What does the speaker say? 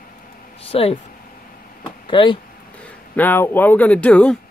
Save. Okay. Now what we're going to do